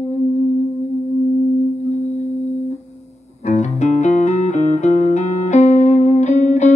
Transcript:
(no speech)